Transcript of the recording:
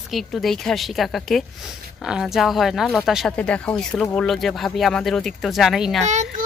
আজকে একটু দেখে আসি কাকাকে, যাওয়া হয় না। লতার সাথে দেখা হয়েছিল, বললো যে ভাবি আমাদের ওদিক তো জানাই না।